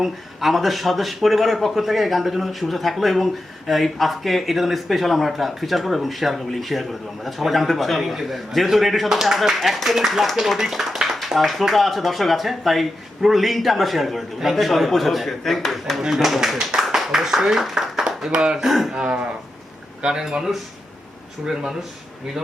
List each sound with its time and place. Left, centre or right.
0.0 s speech: centre
18.9 s speech: centre